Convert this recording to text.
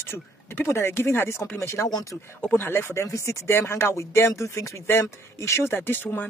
To the people that are giving her this compliment, she now want to open her leg for them, visit them, hang out with them, do things with them. It shows that this woman.